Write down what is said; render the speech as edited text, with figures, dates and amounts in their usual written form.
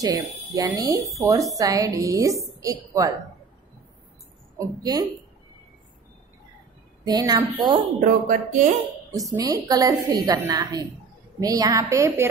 Shape, यानी four side is equal. Okay, then आपको draw करके उसमें कलर फिल करना है। मैं यहाँ पे।